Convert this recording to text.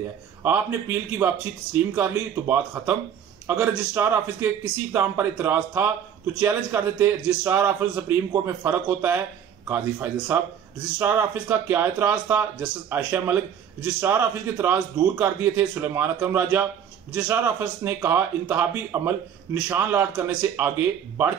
है। आपने अपील की वापसी तस्लीम कर ली तो बात ख़त्म। अगर रजिस्ट्रार ऑफिस के किसी इकदाम पर इतराज़ था तो चैलेंज कर देते। Registrar office supreme court में फ़र्क होता है। काजी फायज़ साहब, रजिस्ट्रार ऑफिस का क्या एतराज़ था? Justice Ayesha Malik, registrar office के एतराज़ दूर कर दिए थे। सुलेमान अकरम राजा, रजिस्ट्रार ऑफिस ने कहा इंतखाबी अमल निशान अलाट करने से आगे बढ़।